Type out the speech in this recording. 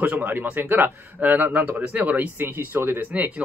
うしようもありませんから、なんとかですね、これは一戦必勝でですね、昨日